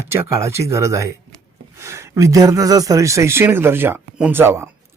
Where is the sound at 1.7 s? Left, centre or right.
Right.